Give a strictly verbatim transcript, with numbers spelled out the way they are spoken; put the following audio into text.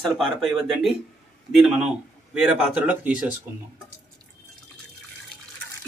అసలు పారిపోయవద్దండి. దీన్ని మనం వేరే పాత్రలోకి తీసేసుకుందాం.